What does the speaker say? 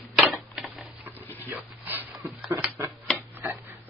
Yep.